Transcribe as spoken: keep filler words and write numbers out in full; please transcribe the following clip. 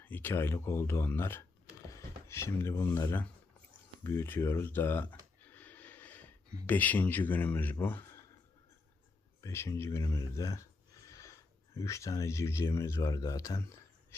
İki aylık oldu onlar. Şimdi bunları büyütüyoruz. Daha beşinci günümüz bu. Beşinci günümüzde üç tane civcivimiz var zaten.